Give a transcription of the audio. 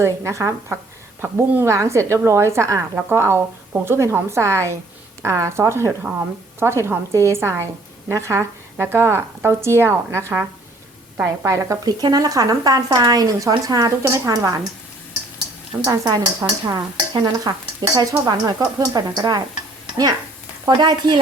ยนะคะ ผักบุ้งล้างเสร็จเรียบร้อยสะอาด แล้วก็เอาผงซุปเห็ดหอมใส่ ซอสเห็ดหอมซอสเห็ดหอมเจใส่นะคะ แล้วก็เต้าเจี้ยวนะคะ ใส่ไปแล้วก็พริกแค่นั้นแหละค่ะน้ำตาลทราย1ช้อนชาทุกจะไม่ทานหวาน น้ำตาลทราย1ช้อนชาแค่นั้นนะคะหรือใครชอบหวานหน่อยก็เพิ่มไปหน่อยก็ได้ เนี่ยพอได้ที่